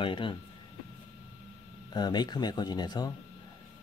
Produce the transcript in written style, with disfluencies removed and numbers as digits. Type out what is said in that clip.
파일은 메이크 매거진에서.